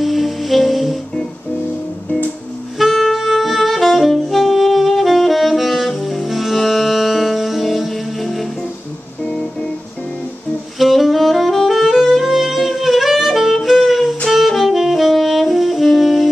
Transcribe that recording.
(no speech)